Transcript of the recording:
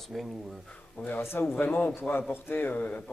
Semaines où on verra ça, où vraiment on pourra apporter.